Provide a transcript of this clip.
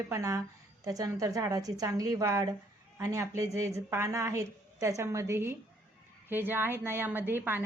पणा, त्याच्यानंतर झाडाची चांगली वाढ आणि आपले जे पानं आहेत त्याच्यामध्येही हे जे आहेत ना यामध्येही पाण्या.